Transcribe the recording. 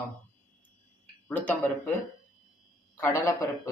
உளுத்தம்பருப்பு, கடலைப்பருப்பு.